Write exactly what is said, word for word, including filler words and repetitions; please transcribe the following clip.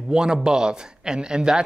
One above, and, and that's